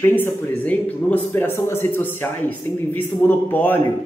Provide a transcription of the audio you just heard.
Pensa, por exemplo, numa superação das redes sociais, tendo em vista o monopólio.